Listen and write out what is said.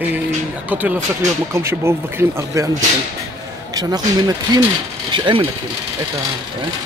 הכותל הופך להיות מקום שבו מבקרים הרבה אנשים. כשאנחנו מנקים, כשהם מנקים את.